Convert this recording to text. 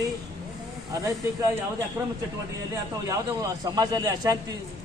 ಅನೈತಿಕ ಯಾವುದೇ ಅಕ್ರಮ ಚಟುವಟಿಕೆಯಲ್ಲಿ ಅಥವಾ ಯಾವುದೇ ಸಮಾಜದಲ್ಲಿ ಅಶಾಂತಿ.